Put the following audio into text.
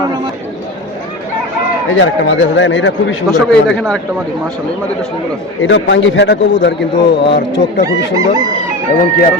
এই যে আরেকটা মাদি আছে দেখেন, এটা খুবই সুন্দর। দর্শক, এই দেখেন আরেকটা মাদি, মাশাআল্লাহ, এই মাদিটা সুন্দর আছে। এটা পাঙ্গি ফেটা কবুতর, কিন্তু আর চোখটা খুবই সুন্দর এবং কি।